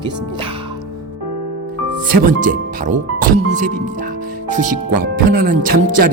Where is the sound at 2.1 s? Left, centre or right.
Right.